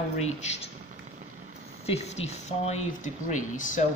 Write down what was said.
Reached 55 degrees Celsius.